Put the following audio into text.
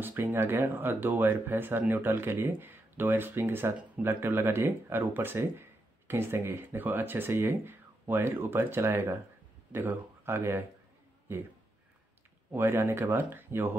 Spring आ गया और दो वायर फेस और न्यूट्रल के लिए दो वायर स्प्रिंग के साथ ब्लैक टेप लगा दिए और ऊपर से खींच देंगे। देखो अच्छे से ये वायर ऊपर चलाएगा। देखो आ गया है ये वायर। आने के बाद ये।